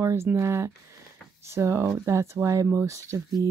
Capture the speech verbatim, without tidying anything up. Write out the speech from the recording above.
And that. So that's why most of the